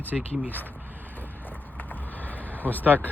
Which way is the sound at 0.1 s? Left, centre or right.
Centre.